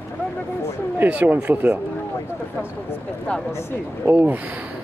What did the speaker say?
Et sur un flotteur. Oh.